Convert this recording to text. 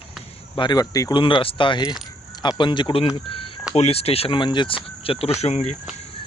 भारी वाटते. इकडून रस्ता आहे, आपण जिकडून पोलीस स्टेशन म्हणजेच चतुर्शृंगी.